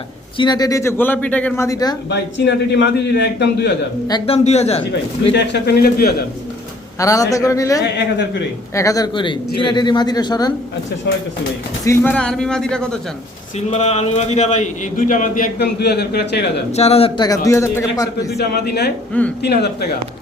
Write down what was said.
চীনা টেডি আছে গোলাপি ট্যাগের মাদিটা? ভাই, চীনা টেডি মাদি দিলে একদম 2000। একদম 2000। জি ভাই, দুইটা একসাথে নিলে 2000। আর আলাদা করে নিলে? 1000 করে। 1000 করে। চীনা টেডি মাদিটা সরান। আচ্ছা, সরাইতেছি ভাই। সিলমারা আর্মি মাদিটা কত চান? সিলমারা আর্মি মাদিরা ভাই, এই দুইটা মাদি একদম 2000 করে, 4000। 4000 টাকা, 2000 টাকা পার পিস। দুইটা মাদি নেয় 3000 টাকা।